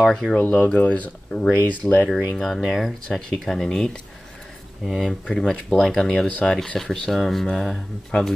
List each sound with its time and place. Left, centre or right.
0.0 s speech: centre
0.4 s speech: left
2.3 s speech: centre
6.2 s speech: centre